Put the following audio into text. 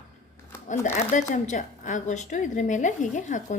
ಒಂದು ಅರ್ಧ ಚಮಚ ಆಗುವಷ್ಟು ಇದ್ರ ಮೇಲೆ ಹೀಗೆ ಹಾಕ್ಕೊತಾ.